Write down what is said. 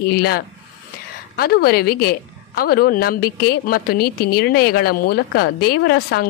ಇಲ್ಲ. ಅದುವರೆಗೆ ಅವರು ನಂಬಿಕೆ ಮತ್ತು ನೀತಿ ನಿರ್ಣಯಗಳ ಮೂಲಕ ದೇವರ.